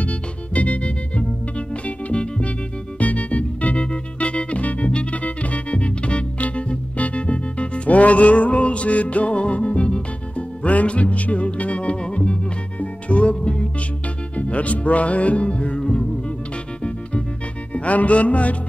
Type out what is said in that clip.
For the rosy dawn brings the children on to a beach that's bright and new, and the night.